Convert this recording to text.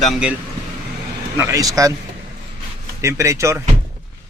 Dongle. Naka-scan. Temperature.